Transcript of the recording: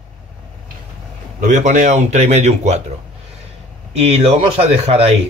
Lo voy a poner a un 3,5, un 4. Y lo vamos a dejar ahí.